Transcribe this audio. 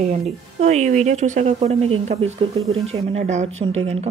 చేయండి. సో ఈ వీడియో చూసాక కూడా మీకు ఇంకా బిజ్గురుకుల్ గురించి ఏమైనా డౌట్స్ ఉంటే కనుక